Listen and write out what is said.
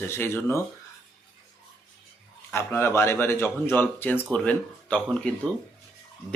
সেই জন্য আপনারা বারে বারে যখন জল চেঞ্জ করবেন তখন কিন্তু।